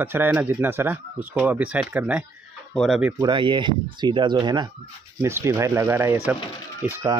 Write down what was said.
कचरा है ना जितना सारा, उसको अभी साइड करना है। और अभी पूरा ये सीधा जो है ना मिस्त्री भाई लगा रहा है ये सब, इसका।